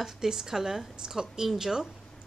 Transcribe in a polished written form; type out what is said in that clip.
This color, it's called Angel.